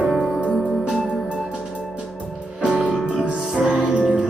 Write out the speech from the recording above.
The